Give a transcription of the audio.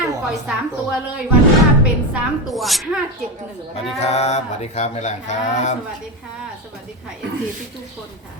ปล่อยสามตัวเลยวันหน้าเป็นสามตัว571 สวัสดีครับสวัสดีครับแม่ล่างครับ สวัสดีค่ะ สวัสดีค่ะ FC ทุกๆคนค่ะ